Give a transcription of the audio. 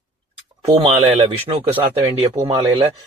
பூமாலையில விஷ்ணுவுக்கு சாத்த வேண்டிய பூமாலையில